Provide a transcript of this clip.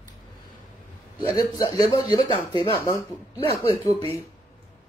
Je vais t'enfermer à Mantoue. Mais à quoi tu au pays?